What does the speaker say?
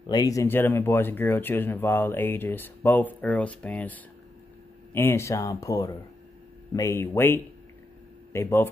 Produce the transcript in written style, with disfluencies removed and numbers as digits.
Ladies and gentlemen, boys and girls, children of all ages, both Errol Spence and Shawn Porter made weight. They both